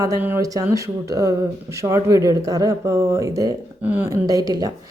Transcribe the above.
സാധനങ്ങൾ വെച്ചാണ് short video എടുക്കാറ്. അപ്പോൾ ഇത് ഉണ്ടായിട്ടില്ല.